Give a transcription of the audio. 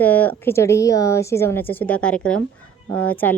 खिचडी शिजवण्याचा सुद्धा कार्यक्रम चालू.